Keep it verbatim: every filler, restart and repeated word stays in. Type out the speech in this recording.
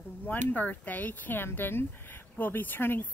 One birthday, Camden will be turning